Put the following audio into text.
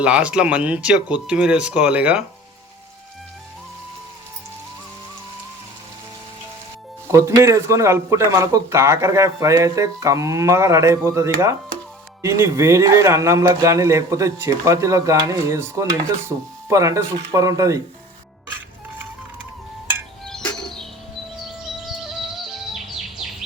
లాస్ట్లో మంచిగా కొత్తిమీర వేసుకోవాలి. ఇక కొత్తిమీర వేసుకొని కలుపుకుంటే మనకు కాకరకాయ ఫ్రై అయితే కమ్మగా రెడీ అయిపోతుంది. ఇక దీన్ని వేడి వేడి అన్నంలోకి కానీ లేకపోతే చపాతీలకు కానీ వేసుకొని తింటే సూపర్ అంటే సూపర్ ఉంటుంది.